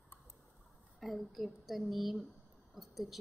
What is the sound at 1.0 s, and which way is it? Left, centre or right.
A woman's voice, centre.